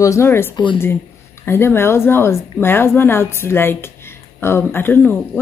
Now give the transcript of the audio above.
Was not responding. And then my husband had to like, I don't know.